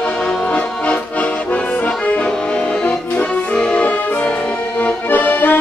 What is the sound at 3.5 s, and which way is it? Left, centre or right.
Music, left.